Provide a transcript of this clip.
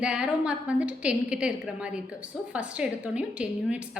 இந்த arrow mark வந்துட்டு 10 கிட்ட இருக்கிற மாதிரி இருக்குது. So first எடுத்தோடனையும் 10 units.